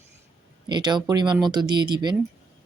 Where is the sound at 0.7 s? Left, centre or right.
Centre.